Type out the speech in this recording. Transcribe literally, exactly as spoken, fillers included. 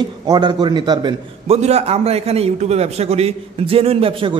Order করে নিতে পারবেন। বন্ধুরা, আমরা এখানে ইউটিউবে ব্যবসা করি, জেনুইন ব্যবসা করি।